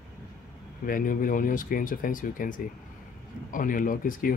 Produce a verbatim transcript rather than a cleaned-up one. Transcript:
When you will on your screen, so friends, you can see on your lock screen.